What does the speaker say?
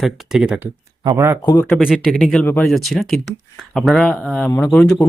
থেকে থাকে। আপনারা খুব একটা বেশি টেকনিক্যাল ব্যাপারে যাচ্ছি না, কিন্তু আপনারা মনে করুন যে কোনো